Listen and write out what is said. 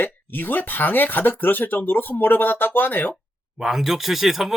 이후에 방에 가득 들어찰 정도로 선물을 받았다고 하네요. 왕족 출신 선물.